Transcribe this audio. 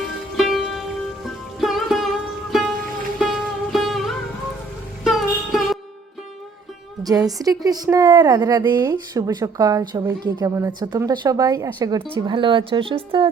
জয় শ্রীকৃষ্ণ, রাধে রাধে। শুভ সকাল সবাইকে, কেমন আছো তোমরা সবাই? আশা করছি ভালো আছো, সুস্থ।